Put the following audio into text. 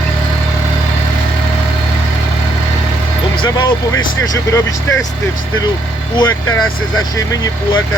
Mōm za mało powierzchnie, żeby robić testy w stylu pōł hektara se zasiej mynij, pōł hektara